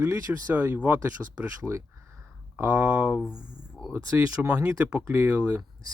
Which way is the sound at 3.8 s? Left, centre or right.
Centre.